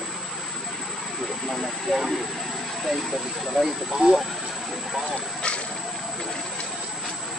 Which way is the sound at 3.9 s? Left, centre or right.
Centre.